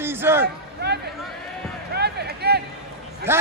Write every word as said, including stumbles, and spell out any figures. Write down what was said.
Caesar. Drive it. Drive it again.